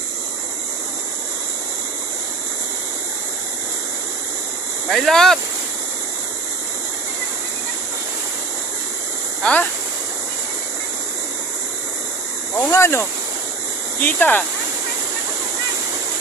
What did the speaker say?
My love! Ha? Oo nga no. Kita.